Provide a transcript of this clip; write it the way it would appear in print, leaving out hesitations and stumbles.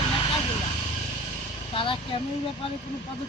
নেতাগুলা তারা কেন এই ব্যাপারে কোনো পদক্ষেপ?